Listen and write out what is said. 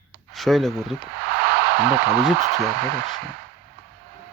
Şöyle vurduk. Bunda kaleci tutuyor arkadaş ya.